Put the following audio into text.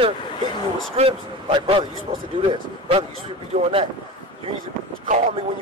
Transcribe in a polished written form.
Hitting you with scripts, like, brother, you're supposed to do this. Brother, you should be doing that. You need to call me when you.